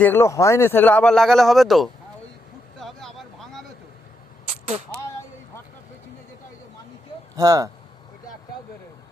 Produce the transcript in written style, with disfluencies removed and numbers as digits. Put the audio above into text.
যেগুলো হয়নি সেগুলো আবার লাগালে হবে তো? হ্যাঁ, ওই ফুটতে হবে, আবার ভাঙাবে তো। হ্যাঁ, এই ঘরটার পেছনে যেটা, এই যে মানিকে, হ্যাঁ, ওইটা একটাও বেরোয়।